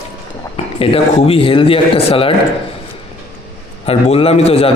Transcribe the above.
এটা খুবই হেলদি একটা স্যালাড। আর বললামই তো, যাদের